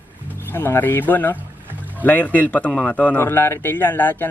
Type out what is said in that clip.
Ay, mga ribbon, no? Lyre tail pa tong mga to, no? For Larry tail yan, lahat yan.